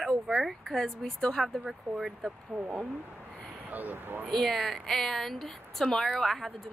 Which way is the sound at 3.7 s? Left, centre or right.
Right.